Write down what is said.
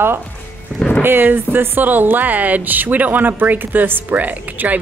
Is this little ledge. We don't want to break this brick driving.